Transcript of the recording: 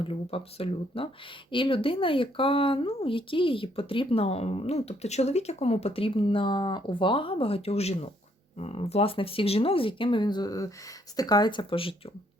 Абсолютно. І людина, яка, ну, якій потрібна, ну, тобто чоловік, якому потрібна увага багатьох жінок. Власне, всіх жінок, з якими він стикається по життю.